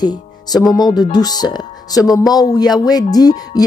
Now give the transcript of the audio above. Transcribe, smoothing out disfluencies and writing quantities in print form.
Ce moment de douceur, ce moment où Yahweh dit,